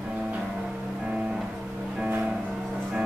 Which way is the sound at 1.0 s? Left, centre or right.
Centre.